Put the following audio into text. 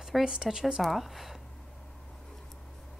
3 stitches off.